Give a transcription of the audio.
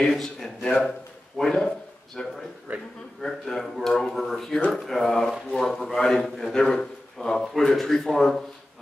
James and Deb Hoyda, is that right? Right. Correct, who are over here, who are providing, and they're with Hoyda Tree Farm.